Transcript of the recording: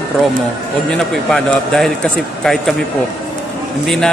Promo, huwag niyo na po i-follow up dahil kasi kahit kami po, hindi na.